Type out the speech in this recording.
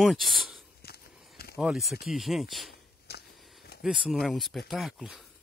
Montes. Olha isso aqui, gente. Vê se não é um espetáculo.